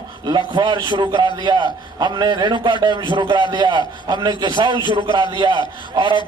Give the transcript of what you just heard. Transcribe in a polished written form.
लखवार शुरू करा दिया, हमने रेणुका डैम शुरू करा दिया, हमने किसाऊ शुरू करा दिया और अब।